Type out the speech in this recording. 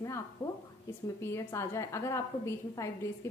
में आपको इसमें पीरियड्स आ जाए। अगर आपको बीच में 5 डेज़ के